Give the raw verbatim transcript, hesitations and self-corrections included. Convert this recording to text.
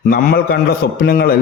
നമ്മൾ കണ്ട സ്വപ്നങ്ങളെല്ലാം.